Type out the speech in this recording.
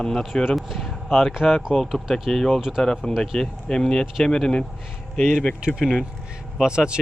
Anlatıyorum. Arka koltuktaki yolcu tarafındaki emniyet kemerinin, airbag tüpünün vasat.